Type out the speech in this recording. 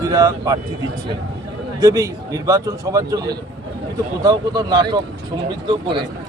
প্রার্থী দিচ্ছে, দেবেই, নির্বাচন সবার জন্য, কিন্তু কোথাও কোথাও নাটক সমৃদ্ধ করে।